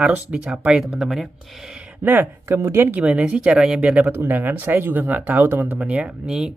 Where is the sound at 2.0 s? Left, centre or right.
Right.